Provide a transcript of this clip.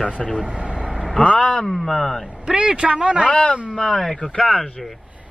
Sa ljudima. A maj. Pričam onaj. A majko, kaže.